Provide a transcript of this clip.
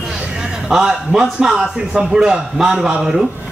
मञ्चमा आसीन सम्पूर्ण महानुभावहरू।